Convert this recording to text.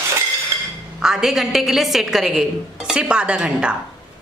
आधे घंटे के लिए सेट करेंगे, सिर्फ आधा घंटा।